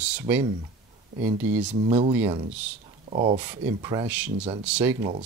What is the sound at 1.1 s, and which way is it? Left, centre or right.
Speech, right.